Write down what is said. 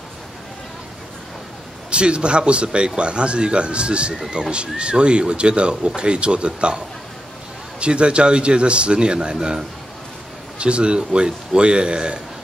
其实它不是悲观，它是一个很事实的东西，所以我觉得我可以做得到。其实，在教育界这10年来呢，其实我也。